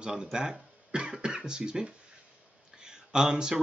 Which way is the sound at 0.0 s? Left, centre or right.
Centre.